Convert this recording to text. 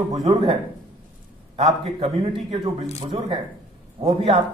बुजुर्ग हैं, आपके कम्युनिटी के जो बुजुर्ग हैं, वो भी आप।